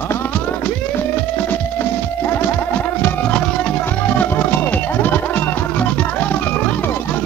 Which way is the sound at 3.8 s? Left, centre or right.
Left.